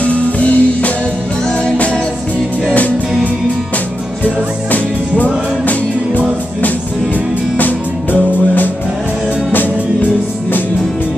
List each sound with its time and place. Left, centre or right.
0.0 s music: left
4.2 s music: left
7.5 s music: left